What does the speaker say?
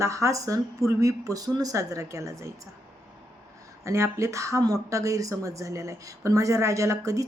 हा सण पूर्वीपासून साजरा केला जायचा आणि आपल्यात हा मोठा गैरसमज झालेला आहे. पण माझ्या राजाला कधीच.